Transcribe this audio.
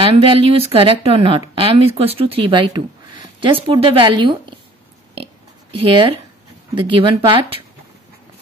M value is correct or not. M is equals to 3 by 2. Just put the value here, the given part.